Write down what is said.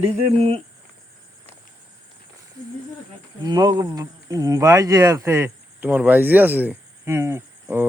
Mug বাইজে আছে। তোমার বাইজি আছে? হুম। ও।